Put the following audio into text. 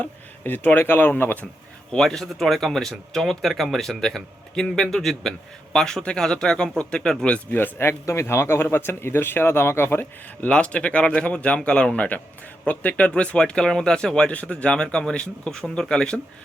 এই যে টরে কালার ওড়না পাচ্ছেন, হোয়াইটের সাথে টরে কম্বিনেশন, চমৎকার কম্বিনেশন। দেখেন, কিনবেন তো জিতবেন। 500 থেকে 1000 টাকা কম প্রত্যেকটা ড্রেস ভিউয়ার্স, একদমই ধামাকা অফারে পাচ্ছেন, ঈদের সেরা ধামাকা অফারে। লাস্ট একটা কালার দেখাবো, জাম কালার ওড়না। এটা প্রত্যেকটা ড্রেস হোয়াইট কালারের মধ্যে আছে, হোয়াইটের সাথে জামের কম্বিনেশন, খুব সুন্দর কালেকশন।